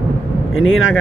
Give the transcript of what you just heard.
And then I got